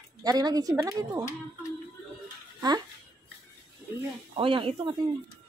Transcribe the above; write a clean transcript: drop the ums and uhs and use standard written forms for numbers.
Cari lagi, simpan lagi tuh. Hah? Iya. Oh, yang itu katanya.